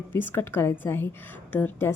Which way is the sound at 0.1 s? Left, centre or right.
Centre.